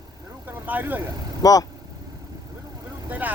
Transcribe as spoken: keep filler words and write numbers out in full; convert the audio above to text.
ไม่รู้กันมันมาเรื่อยอะ บอ ไม่รู้ไม่รู้ใจได้